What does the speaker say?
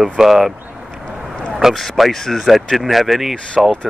of spices that didn't have any salt.